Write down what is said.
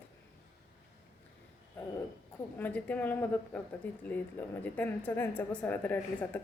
खूप म्हणजे ते मला मदत करतात इथलं इथलं, म्हणजे त्यांचा त्यांचा पसारा तरी ॲटलिस्ट आता.